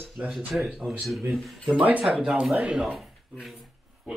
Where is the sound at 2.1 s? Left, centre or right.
Centre.